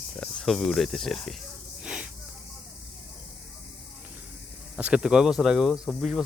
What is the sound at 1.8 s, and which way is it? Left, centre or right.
Snake, centre.